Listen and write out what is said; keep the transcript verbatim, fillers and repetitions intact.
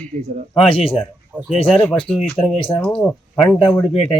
ఆ, చేసినారు చేసినారు. ఫస్ట్ విత్తనం వేసినాము. పంట ఉడిపోయే టైం.